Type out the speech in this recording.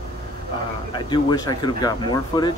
I do wish I could have got more footage.